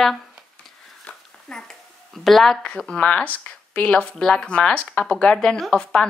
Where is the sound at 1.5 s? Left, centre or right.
Centre.